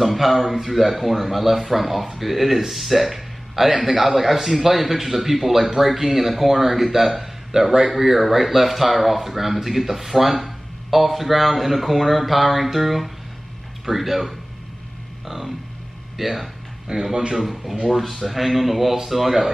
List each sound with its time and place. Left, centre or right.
0.0 s speech: centre
15.2 s music: centre
16.2 s speech: centre
16.8 s speech: centre
17.4 s speech: centre